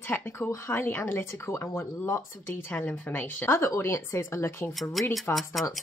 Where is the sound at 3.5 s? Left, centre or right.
Left.